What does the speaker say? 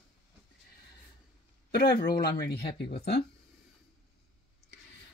But overall, I'm really happy with her.